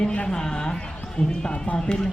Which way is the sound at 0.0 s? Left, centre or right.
Left.